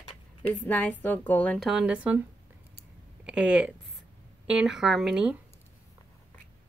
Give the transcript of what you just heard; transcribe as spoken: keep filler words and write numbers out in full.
This nice little golden tone, this one. It's In Harmony.